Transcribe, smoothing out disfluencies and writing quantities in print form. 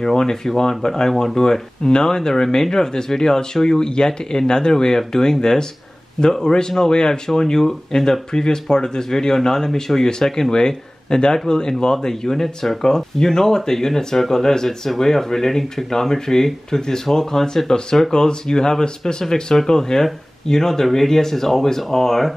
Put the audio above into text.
Your own if you want, but I won't do it. Now in the remainder of this video, I'll show you yet another way of doing this. The original way I've shown you in the previous part of this video. Now let me show you a second way, and that will involve the unit circle. You know what the unit circle is. It's a way of relating trigonometry to this whole concept of circles. You have a specific circle here. You know the radius is always r.